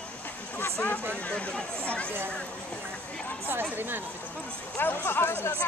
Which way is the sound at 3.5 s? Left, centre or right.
Right.